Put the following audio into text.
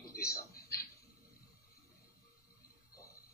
Décembre.